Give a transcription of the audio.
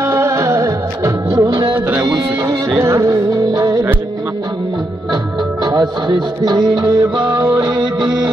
ترى ونسك. عجبك. سپینې واورې دي.